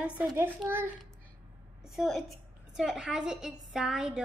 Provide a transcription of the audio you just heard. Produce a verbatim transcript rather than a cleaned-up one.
So this one, so it's so it has it inside.